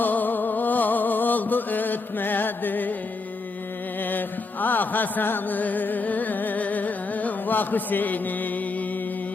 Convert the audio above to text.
Oldu ötmedi. Ah Hasan'ım, vah Hüseyin'im.